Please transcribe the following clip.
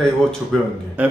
वो छुपे होंगे।